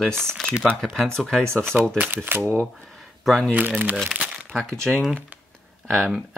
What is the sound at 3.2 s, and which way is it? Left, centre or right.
Speech, centre.